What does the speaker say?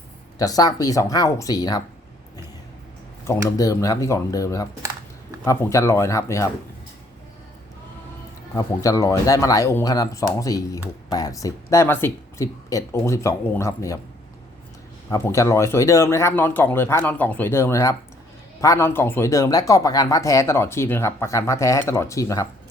จัดสร้างปี 2564 นะครับ กล่องเดิมๆนะครับนี่กล่องเดิมๆนะครับ พระผงจันลอยนะครับนี่ครับ พระผงจันลอยได้มาหลายองค์ครับ2 4 6 8 10ได้มา10 11องค์12องค์นะครับนี่ครับ พระผงจันลอยสวยเดิมนะครับ นอนกล่องเลยพระนอนกล่องสวยเดิมเลยครับ พระนอนกล่องสวยเดิมและก็ประกันพระแท้ตลอดชีพนะครับ ประกันพระแท้ให้ตลอดชีพนะครับ